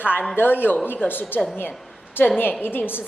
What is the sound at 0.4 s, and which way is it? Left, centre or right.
Speech, left.